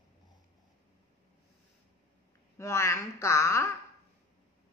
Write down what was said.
Ngoạm cỏ.